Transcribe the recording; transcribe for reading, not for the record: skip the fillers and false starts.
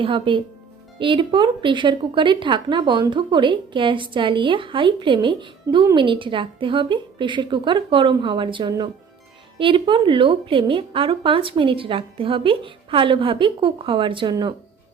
হবে। এরপর প্রেশার কুকারের ঢাকনা বন্ধ করে গ্যাস জ্বালিয়ে হাই ফ্লেমে 2 মিনিট রাখতে হবে প্রেশার কুকার গরম হওয়ার জন্য। এরপর লো ফ্লেমে আরও 5 মিনিট রাখতে হবে ভালোভাবে কুক হওয়ার জন্য।